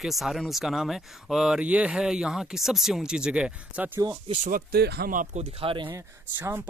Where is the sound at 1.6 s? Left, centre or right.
Centre.